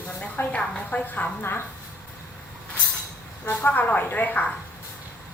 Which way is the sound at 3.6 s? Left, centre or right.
Left.